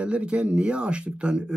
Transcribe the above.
Gelirken niye açlıktan